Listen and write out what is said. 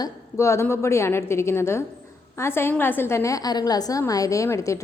ഗോതമ്പ് പൊടിയാണ് എടുത്തിരിക്കുന്നത്. ആ സെയിം ഗ്ലാസ്സിൽ തന്നെ അര ഗ്ലാസ് മൈദയും എടുത്തിട്ടുണ്ട്.